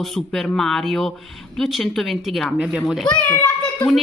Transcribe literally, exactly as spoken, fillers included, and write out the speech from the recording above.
Super Mario, duecentoventi grammi abbiamo detto. Un